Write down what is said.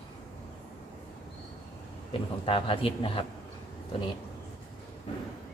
เป็นของตาพระอาทิตย์นะครับ ตัวนี้